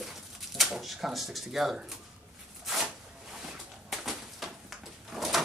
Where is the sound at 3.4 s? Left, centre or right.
Centre.